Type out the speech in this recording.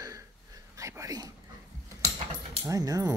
Hi, buddy. I know.